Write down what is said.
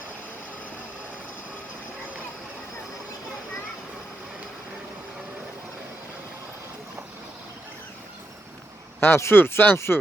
Hə, sür, sən sür.